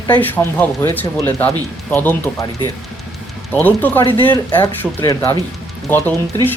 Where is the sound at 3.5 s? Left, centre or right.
Centre.